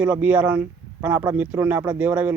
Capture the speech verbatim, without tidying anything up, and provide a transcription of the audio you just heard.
બિયારણ પણ આપણા મિત્રોને આપણે દેવરાવેલું.